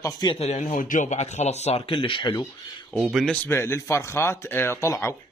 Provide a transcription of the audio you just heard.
طفيته لأنه الجو بعد خلص صار كلش حلو. وبالنسبة للفرخات طلعوا.